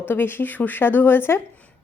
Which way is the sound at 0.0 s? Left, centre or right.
Left.